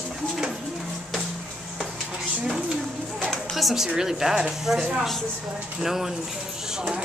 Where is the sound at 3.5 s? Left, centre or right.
Centre.